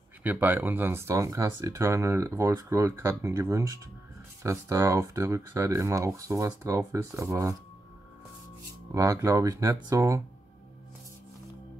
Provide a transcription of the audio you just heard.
Ich mir bei unseren Stormcast Eternal Vault Scroll Karten gewünscht, dass da auf der Rückseite immer auch sowas drauf ist, aber war, glaube ich, nicht so.